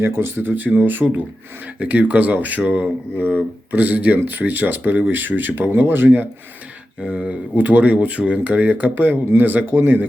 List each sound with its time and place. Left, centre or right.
0.0 s speech: right
7.0 s speech: centre